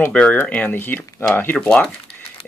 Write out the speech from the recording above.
Barrier and the heater block.